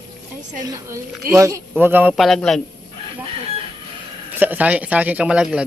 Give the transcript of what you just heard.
Ay, sana all. Wag ka magpalaglag. Bakit? Sa akin ka malaglag.